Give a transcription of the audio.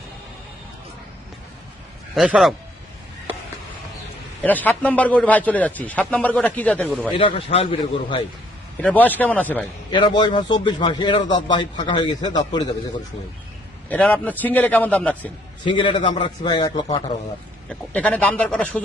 তাই সরাও। এটা 7 নম্বর গরু ভাই, চলে যাচ্ছি। 7 নম্বর গরুটা কি জাতের গরু ভাই? এটা একটা শায়াল বিটের গরু ভাই। এটার বয়স কেমন আছে ভাই? এটা বয়স ভাই 24 মাস। এটার দাঁত ভাই ফাঁকা হয়ে গেছে, দাঁত পড়ে যাবে যে কোনো সময়। এটার আপনার সিঙ্গেলে কেমন দাম রাখছেন? সিঙ্গেল এটা দাম রাখছি ভাই 1,18,000। এখানে দাম দর করার সুযোগ।